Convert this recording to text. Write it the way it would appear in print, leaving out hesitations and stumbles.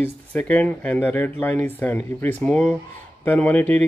Is second and the red line is third. If it is more than 180